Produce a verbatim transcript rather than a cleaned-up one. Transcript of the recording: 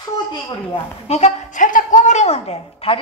two degree야. 그러니까 살짝 구부리면 돼. 다리.